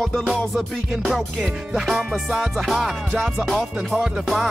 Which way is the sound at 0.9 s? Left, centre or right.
Centre.